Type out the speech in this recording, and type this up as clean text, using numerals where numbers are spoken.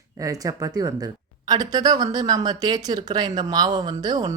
சப்பாத்தி வந்துருக்கு. அடுத்ததாக வந்து நம்ம தேய்ச்சிருக்கிற இந்த மாவை வந்து ஒன்று.